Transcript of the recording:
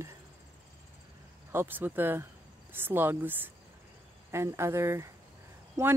Helps with the slugs and other.